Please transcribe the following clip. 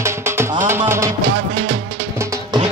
Aam Aadmi party.